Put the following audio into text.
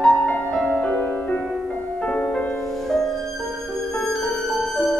(no speech)